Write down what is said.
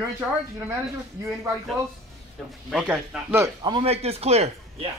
You're in charge? You're the manager? You anybody close? Okay. Look, I'm gonna make this clear. Yeah.